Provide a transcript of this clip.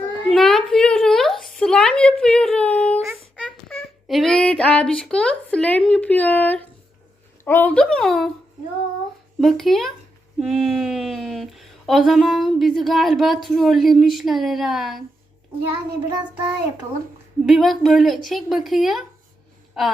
Ne yapıyoruz? Slime yapıyoruz. Evet, abişko slime yapıyor. Oldu mu? Yok. Bakayım. O zaman bizi galiba trollemişler Eren. Yani biraz daha yapalım. Bir bak böyle çek bakayım.